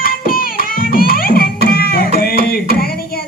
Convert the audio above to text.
நானே நன்னா. தங்கை. ஜெகதிக.